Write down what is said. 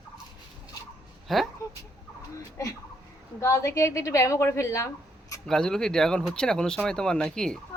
হ্যাঁ, গাছ দেখে দেখতে একটু ব্যায়ামও করে ফেললাম। গাছগুলো কি ড্রাগন হচ্ছে না কোনো সময় তোমার নাকি?